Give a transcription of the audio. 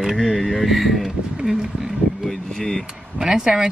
Right here, you already know. Your boy G. When I start my